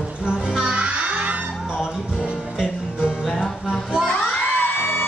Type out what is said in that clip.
ครับ ตอนนี้ผมเป็นหนุ่มแล้วครับ ว้าว